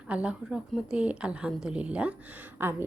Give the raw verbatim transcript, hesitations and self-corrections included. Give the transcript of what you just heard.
আল্লাহর রহমতে আলহামদুলিল্লাহ আমি।